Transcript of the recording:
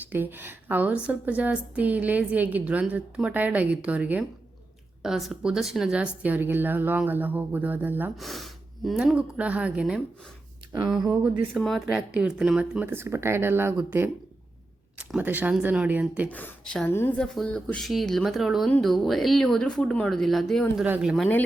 ಅಷ್ಟೇ. ಅವರು ಸ್ವಲ್ಪ ಜಾಸ್ತಿ ಲೇಜಿಯಾಗಿದ್ದರು, ಅಂದರೆ ತುಂಬ ಟಯರ್ಡ್ ಆಗಿತ್ತು ಅವರಿಗೆ. ಸ್ವಲ್ಪ ಉದಾಸೀನ ಜಾಸ್ತಿ ಅವರಿಗೆಲ್ಲ, ಲಾಂಗೆಲ್ಲ ಹೋಗೋದು ಅದೆಲ್ಲ. ನನಗೂ ಕೂಡ ಹಾಗೆಯೇ, ಹೋಗೋ ದಿವಸ ಮಾತ್ರ ಆ್ಯಕ್ಟಿವ್ ಇರ್ತೇನೆ, ಮತ್ತೆ ಮತ್ತೆ ಸ್ವಲ್ಪ ಟಯರ್ಡೆಲ್ಲ ಆಗುತ್ತೆ. ಮತ್ತು ಶಂಜ ನೋಡಿ ಅಂತೆ, ಶಂಜ ಫುಲ್ ಖುಷಿ ಇದ್ಲು. ಮಾತ್ರ ಅವಳು ಒಂದು ಎಲ್ಲಿ ಹೋದರೂ ಫುಡ್ ಮಾಡೋದಿಲ್ಲ, ಅದೇ ಒಂದು ರಗಳೆ ಮನೆಯಲ್ಲಿ.